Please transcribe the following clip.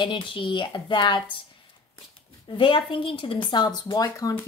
Energy that they are thinking to themselves, why can't